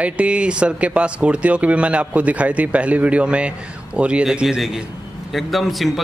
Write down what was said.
IT sir के पास कुर्तियों की भी मैंने आपको दिखाई थी पहली वीडियो में। और ये देखिए एकदम सिंपल।